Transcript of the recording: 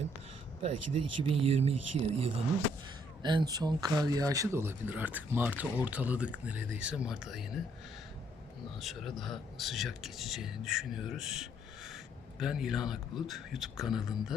Belki de 2022 yılının en son kar yağışı da olabilir. Artık Mart'ı ortaladık neredeyse, Mart ayını. Bundan sonra daha sıcak geçeceğini düşünüyoruz. Ben İlhan Akbulut, YouTube kanalında.